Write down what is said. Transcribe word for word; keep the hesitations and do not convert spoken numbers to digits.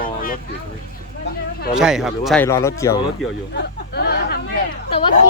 รถอยู่ใช่ไหมรอรถ ใช่ครับ เกี่ยวหรือว่า ใช่รอรถเกี่ยว รอรถเกี่ยวอยู่ แต่ว่า